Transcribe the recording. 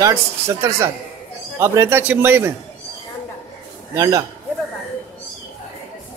60-70 साल। आप रहता चिम्बई में? डांडा।